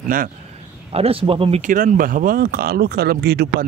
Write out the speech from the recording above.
Nah, ada sebuah pemikiran bahwa kalau dalam kehidupan